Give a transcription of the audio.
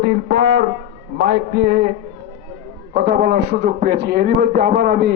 দিন পর মাইক নিয়ে কথা বলার সুযোগ পেয়েছি। এরই মধ্যে আবার আমি।